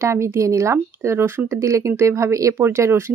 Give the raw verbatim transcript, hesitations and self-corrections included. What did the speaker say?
আমি দিয়ে নিলাম। তো রসুনটা দিলে কিন্তু এভাবে এ পর্যায়ে রসুন।